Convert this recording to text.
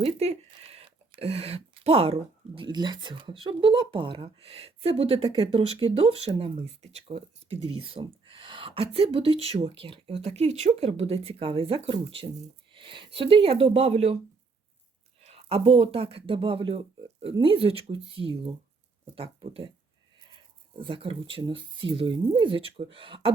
Пару для цього, щоб була пара. Це буде таке трошки довше намистечко з підвісом, а це буде чокер. І отакий чокер буде цікавий, закручений. Сюди я добавлю, або отак добавлю низочку цілу, отак буде закручено з цілою низочкою, а